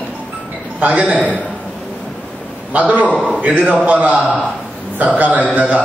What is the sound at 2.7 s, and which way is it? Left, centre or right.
A man's voice, right.